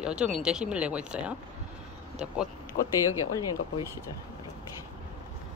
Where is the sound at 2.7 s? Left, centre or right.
Left.